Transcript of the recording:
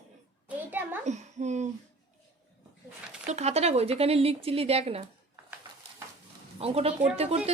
এইটা মা। হুম, তোর খাতাটা কই? যেখানে লিখছিলি দেখ না, অঙ্কটা করতে করতে।